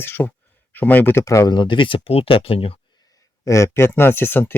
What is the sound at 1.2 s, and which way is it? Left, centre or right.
Speech, left.